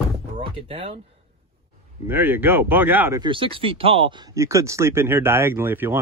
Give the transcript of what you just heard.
Rock it down. And there you go, bug out. If you're 6 feet tall, you could sleep in here diagonally if you want.